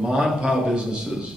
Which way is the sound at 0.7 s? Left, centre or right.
Centre.